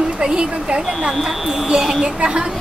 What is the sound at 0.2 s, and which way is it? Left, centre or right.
Speech, right.